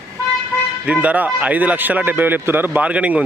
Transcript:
దీని ధర 5,70,000 చెప్తున్నారు. బార్గెనింగ్ ఉంది.